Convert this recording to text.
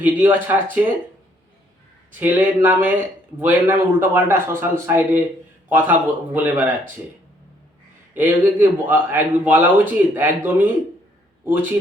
Video ছাড়ছে, ছেলের নামে বউয়ের নামে উল্টোপাল্টা সোশ্যাল সাইটে কথা বলে বেড়াচ্ছে। এগুলো কি বলা উচিত? একদমই উচিত।